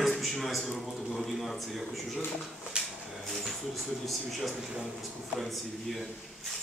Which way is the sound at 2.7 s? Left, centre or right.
Centre.